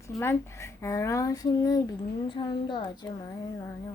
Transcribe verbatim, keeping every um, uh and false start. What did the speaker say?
여러 신을 믿는 사람도 아주 많아요.